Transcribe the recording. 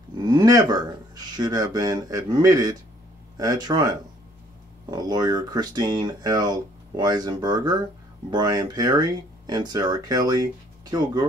Never should have been admitted at trial. Lawyer Christine L. Weisenberger, Brian Perry, and Sarah Kelly Kilgore.